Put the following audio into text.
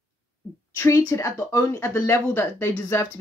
treated at the level that they deserve to be.